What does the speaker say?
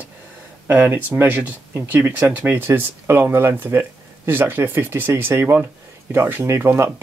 and it's measured in cubic centimetres along the length of it. This is actually a 50cc one. You don't actually need one that